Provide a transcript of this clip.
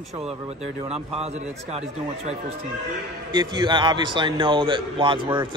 Control over what they're doing. I'm positive that Scotty's doing what's right for his team. If you obviously, I know that Wadsworth